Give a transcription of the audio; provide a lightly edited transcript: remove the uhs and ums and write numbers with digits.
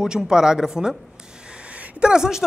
Último parágrafo, né? Interessante.